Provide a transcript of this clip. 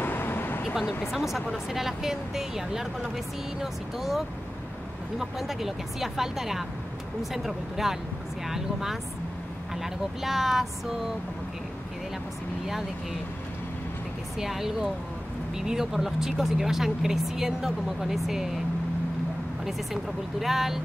Y cuando empezamos a conocer a la gente y a hablar con los vecinos y todo, nos dimos cuenta que lo que hacía falta era un centro cultural, o sea, algo más a largo plazo, como que dé la posibilidad de que sea algo vivido por los chicos y que vayan creciendo como con ese centro cultural.